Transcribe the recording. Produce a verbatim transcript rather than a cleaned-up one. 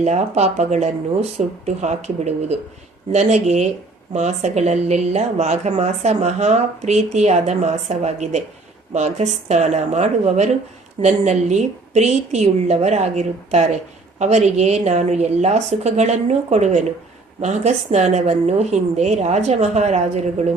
ಎಲ್ಲ ಪಾಪಗಳನ್ನು ಸುಟ್ಟು ಹಾಕಿಬಿಡುವುದು. ನನಗೆ ಮಾಸಗಳಲ್ಲೆಲ್ಲ ಮಾಘಮಾಸ ಮಹಾಪ್ರೀತಿಯಾದ ಮಾಸವಾಗಿದೆ. ಮಾಘಸ್ನಾನ ಮಾಡುವವರು ನನ್ನಲ್ಲಿ ಪ್ರೀತಿಯುಳ್ಳವರಾಗಿರುತ್ತಾರೆ. ಅವರಿಗೆ ನಾನು ಎಲ್ಲ ಸುಖಗಳನ್ನೂ ಕೊಡುವೆನು. ಮಾಘಸ್ನಾನವನ್ನು ಹಿಂದೆ ರಾಜ ಮಹಾರಾಜರುಗಳು.